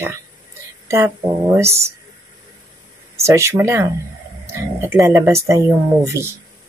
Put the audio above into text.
Tapos, search mo lang. At lalabas na yung movie.